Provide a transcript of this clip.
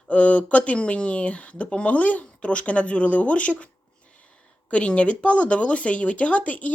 Коти мені допомогли, трошки надзюрили у горщик. Коріння відпало, довелося її витягати. І